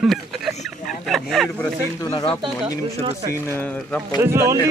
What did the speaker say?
ಮೂವಿಡ್ ಪೂರ ಸೀನ್ ತೂನಾಗ ಆಪುಂಡು ಒಂಜಿ ನಿಮಿಷದ ಸೀನ್ ರಪ್ಪ.